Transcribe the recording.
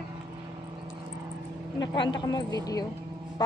Nakuanta ka mo video.